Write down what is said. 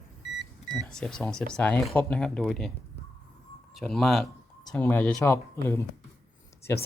เสียบสองเสียบสายให้ครบนะครับ ดูดิ ส่วนมากช่างแมวจะชอบลืม เสียบ